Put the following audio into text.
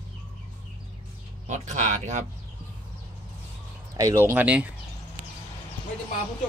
น็อตขาดครับ ไอ้หลงคันนี้ ไม่ได้มาเพราะเจ้า